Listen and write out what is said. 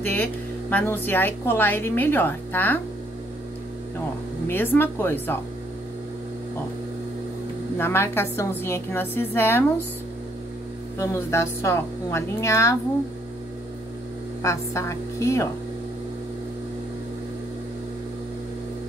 Poder manusear e colar ele melhor, tá? Então, ó, mesma coisa, ó. Ó, na marcaçãozinha que nós fizemos, vamos dar só um alinhavo, passar aqui, ó.